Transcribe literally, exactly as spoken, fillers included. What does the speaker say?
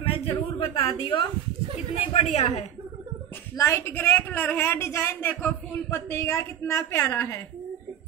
मैं जरूर बता दियो कितनी बढ़िया है। Light grey colour है, डिजाइन देखो फूल पत्ती का कितना प्यारा है।